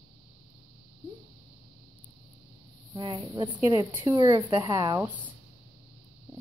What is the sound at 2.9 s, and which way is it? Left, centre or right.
A woman's voice, centre.